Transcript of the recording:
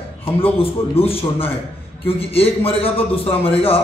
हम लोग उसको लूज छोड़ना है, क्योंकि एक मरेगा तो दूसरा मरेगा।